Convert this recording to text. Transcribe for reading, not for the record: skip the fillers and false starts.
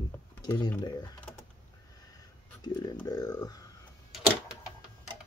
Get in there. Get in there.